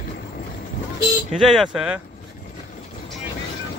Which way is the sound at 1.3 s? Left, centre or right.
Centre.